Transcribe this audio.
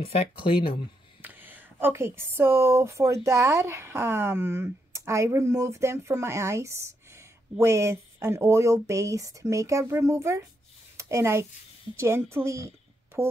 In fact, clean them. Okay, so for that, I removed them from my eyes with an oil-based makeup remover, and I gently pull.